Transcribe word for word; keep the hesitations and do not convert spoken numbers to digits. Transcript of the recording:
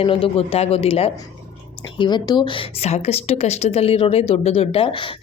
ಅನ್ನೋದು ಗೊತ್ತಾಗೋದಿಲ್ಲ. ಇವತ್ತು ಸಾಕಷ್ಟು ಕಷ್ಟದಲ್ಲಿರೋರೇ ದೊಡ್ಡ ದೊಡ್ಡ.